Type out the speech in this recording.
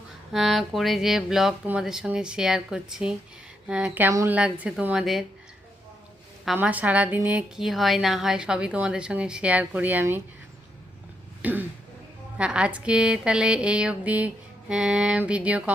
করে যে ব্লগ তোমাদের সঙ্গে শেয়ার করছি, কেমন লাগছে তোমাদের? আমার সারাদিনে কি হয় না হয় সবই তোমাদের সঙ্গে শেয়ার করি আমি। আজকে তাহলে এই অবধি ভিডিও।